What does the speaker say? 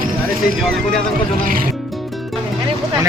আরে সেই জলে করে আতঙ্ক জল। মানে।